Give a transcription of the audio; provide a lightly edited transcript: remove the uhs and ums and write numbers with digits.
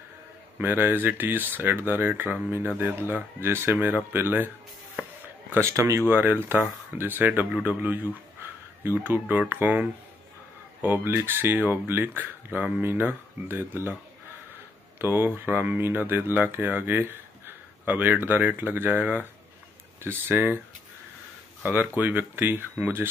मेरा as it is @RamMeenaDedla, जैसे मेरा पहले कस्टम URL था, जैसे www.youtube.com/c/RamMeenaDedla, तो राम मीना देदला के आगे अब @ लग जाएगा, जिससे अगर कोई व्यक्ति मुझे।